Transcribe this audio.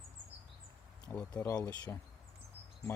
Латерали ще.